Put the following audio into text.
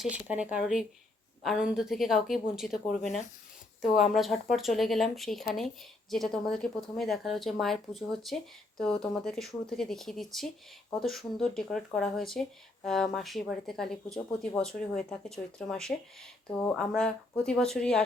সেখানে কারোরই আনন্দ থেকে কাউকেই বঞ্চিত করবে না। তো আমরা ঝটপট চলে গেলাম সেইখানে, যেটা তোমাদেরকে প্রথমে দেখালো যে মায়ের পুজো হচ্ছে। তো তোমাদেরকে শুরু থেকে দেখিয়ে দিচ্ছি কত সুন্দর ডেকোরেট করা হয়েছে। মাসির বাড়িতে কালী পুজো প্রতি বছরই হয়ে থাকে চৈত্র মাসে। তো আমরা প্রতি বছরই।